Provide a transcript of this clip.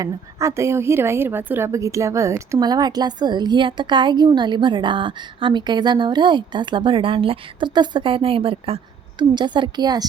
आता ह्यो हिरवा हिरवा चुरा बघितल्यावर तुम्हाला वाटलं असेल ही आता काय घेऊन आली भरडा, आम्ही काही जनावर आहे तर असला भरडा आणलाय. तर तसं काय नाही बरं का, तुमच्यासारखी.